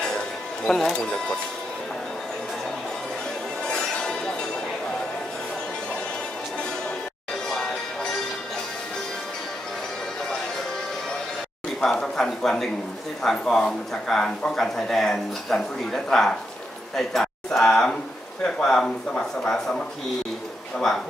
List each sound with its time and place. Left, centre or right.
0.7 s a man's voice: centre
3.6 s music: centre
7.4 s music: centre
11.8 s a man's voice: centre